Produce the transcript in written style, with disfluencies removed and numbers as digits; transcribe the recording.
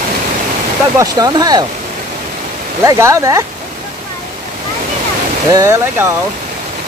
Tá gostando, Rael? Legal, né? É, legal.